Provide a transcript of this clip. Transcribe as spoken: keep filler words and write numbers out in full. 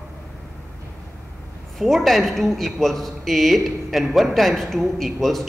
four times two equals eight and one times two equals